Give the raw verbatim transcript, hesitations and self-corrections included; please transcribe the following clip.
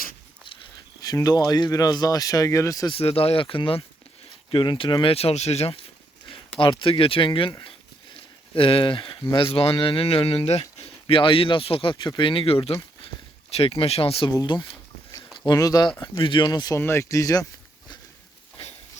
Şimdi o ayı biraz daha aşağı gelirse size daha yakından görüntülemeye çalışacağım. Artı geçen gün e, mezbahanenin önünde bir ayıyla sokak köpeğini gördüm. Çekme şansı buldum. Onu da videonun sonuna ekleyeceğim.